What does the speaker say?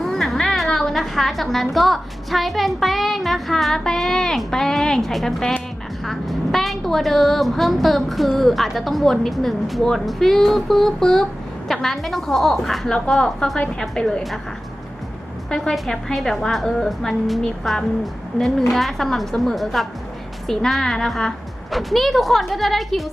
หนังหน้าเรานะคะ จากนั้นก็ใช้เป็นแป้งนะคะ แป้ง แป้ง ใช้กันแป้งนะคะ แป้งตัวเดิมเพิ่มเติมคืออาจจะต้องวนนิดหนึ่งวนฟึบฟึบฟึบจากนั้นไม่ต้องเคาะออกค่ะ แล้วก็ค่อยๆ tap ไปเลยนะคะ ค่อยๆ tap ให้แบบว่า เออ มันมีความเนื้อเนื้อสม่ำเสมอกับสีหน้านะคะ นี่ทุกคนก็จะได้คิ้ว